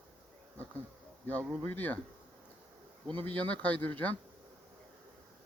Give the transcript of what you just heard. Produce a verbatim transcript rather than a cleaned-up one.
Bakın yavruluydu ya. Bunu bir yana kaydıracağım.